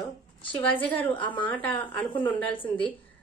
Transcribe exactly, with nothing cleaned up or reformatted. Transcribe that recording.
శివాజీ గారు ఆ మాట అనుకుని ఉండాల్సింది.